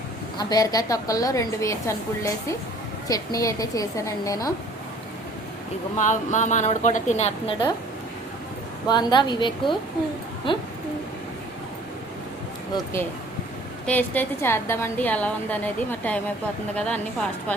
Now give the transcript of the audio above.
ఆ బీరకాయ తొక్కల్లో 2 వేరుశనగ వేసి చట్నీ అయితే చేశానండి నేను. ఇక మా మనవడు కూడా తినేస్తున్నాడు. బాగుందా వివేక్? ఓకే, టేస్ట్ అయితే చేద్దామండి ఎలా ఉందనేది. మరి టైం అయిపోతుంది కదా, అన్నీ ఫాస్ట్.